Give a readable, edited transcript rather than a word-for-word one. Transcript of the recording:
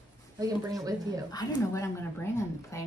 You can bring it with you. I don't know what I'm going to bring on the plane.